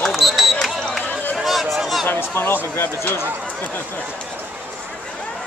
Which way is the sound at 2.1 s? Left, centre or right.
Left.